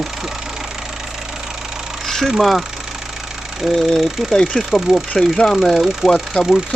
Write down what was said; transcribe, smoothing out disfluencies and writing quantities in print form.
Trzyma. Tutaj wszystko było przejrzane, układ hamulcowy.